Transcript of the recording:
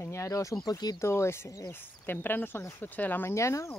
Enseñaros un poquito, es temprano, son las 8 de la mañana.